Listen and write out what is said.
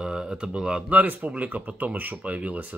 Это была одна республика, потом еще появилась.